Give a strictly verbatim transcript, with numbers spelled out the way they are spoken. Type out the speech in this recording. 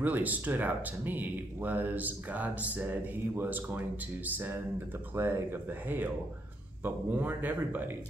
Really stood out to me was God said he was going to send the plague of the hail, but warned everybody.